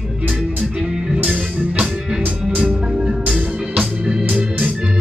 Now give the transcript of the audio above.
(no speech)